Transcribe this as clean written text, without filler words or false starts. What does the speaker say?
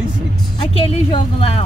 Aquele jogo lá,